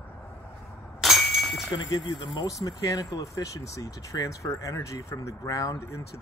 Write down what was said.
It's going to give you the most mechanical efficiency to transfer energy from the ground into